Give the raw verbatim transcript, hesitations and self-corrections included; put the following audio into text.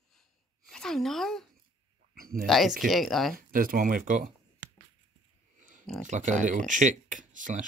I don't know. That is cute though. There's the one we've got. It's like a little chick slash.